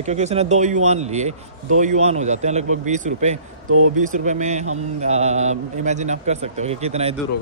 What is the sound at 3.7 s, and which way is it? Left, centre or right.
Speech, right.